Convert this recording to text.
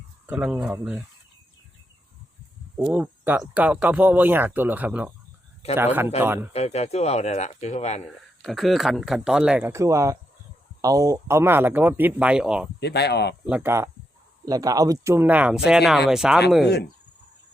กำลังงอกเลย โอ้ ก็พอบ่ยากตัวเหรอครับเนาะ จากขั้นตอน ก็คือว่านั่นล่ะ คือว่านั่นล่ะ ก็คือขั้นตอนแรกก็คือว่า เอามาแล้วก็มาปิดใบออก ปิดใบออก แล้วก็เอาไปจุ่มน้ำ แช่น้ำไว้ 3 มื้อ คืน